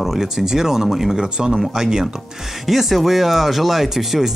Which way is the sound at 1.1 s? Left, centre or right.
Right.